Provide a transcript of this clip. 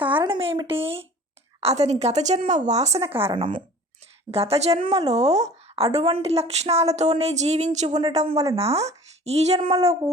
కారణమేమిటి? అతని గత జన్మ వాసన కారణము. గత జన్మలో అటువంటి లక్షణాలతోనే జీవించి ఉండటం వలన ఈ జన్మలో.